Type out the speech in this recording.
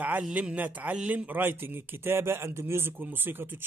علمنا تعلم، writing الكتابة، and music والموسيقى، to.